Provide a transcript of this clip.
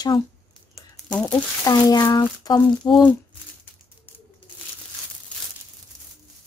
Trong móng úp tay phong vuông.